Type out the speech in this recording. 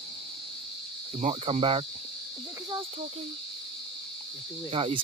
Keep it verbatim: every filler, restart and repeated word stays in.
He might come back. Is it because I was talking? No, he's